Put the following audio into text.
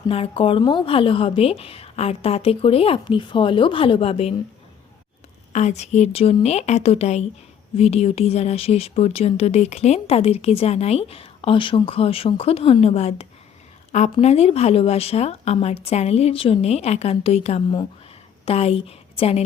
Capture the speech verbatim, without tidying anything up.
আপনার কর্মও ভালো হবে আর তাতে করে আপনি ফলও ভালো পাবেন। আজকের জন্যে এতটাই। ভিডিওটি যারা শেষ পর্যন্ত দেখলেন তাদেরকে জানাই অসংখ্য অসংখ্য ধন্যবাদ। আপনাদের ভালোবাসা আমার চ্যানেলের জন্যে একান্তই কাম্য, তাই চ্যানেল।